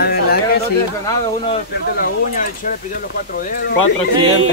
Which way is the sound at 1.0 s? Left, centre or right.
Centre.